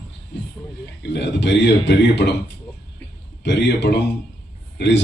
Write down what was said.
இல்லை, அது பெரிய பெரிய படம், பெரிய படம் ரிலீஸ்.